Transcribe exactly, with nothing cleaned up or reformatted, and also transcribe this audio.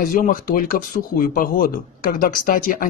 Черноземах только в сухую погоду, когда, кстати,